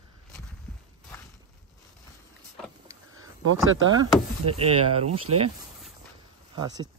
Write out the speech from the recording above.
Baksetet, det er romslig. Her sitter